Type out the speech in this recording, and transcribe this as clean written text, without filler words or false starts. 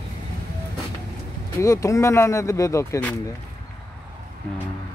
이거 동면 안에도 몇 없겠는데.